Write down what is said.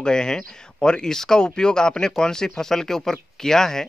गए हैं और इसका उपयोग आपने कौन सी फसल के ऊपर किया है।